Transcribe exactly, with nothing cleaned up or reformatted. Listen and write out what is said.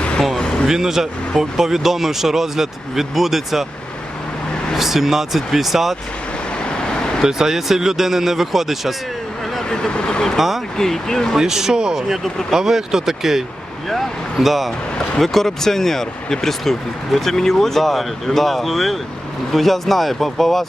О, він уже по- повідомив, що розгляд відбудеться в сімнадцять п'ятдесят. Тобто, а якщо людина не виходить зараз? Заглядуйте протокол. А? Такий, який ви І маєте що? відношення до протоколу? А ви хто такий? Я? Да. Ви корупціонер і преступник. Ви це мені в очі Да, кажете? Ви да. мене зловили? Ну я знаю, по, по вас.